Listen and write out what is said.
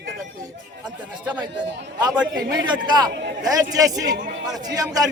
అంత నష్టమవుతుంది. కాబట్టి ఇమీడియట్ గా దయచేసి మన సీఎం గారి.